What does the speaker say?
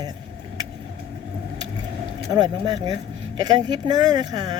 อร่อยมากๆนะเจอกันคลิปหน้านะคะ